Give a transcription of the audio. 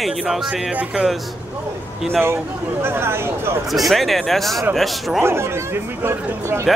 You know what I'm saying? Because, you know, to say that, that's strong.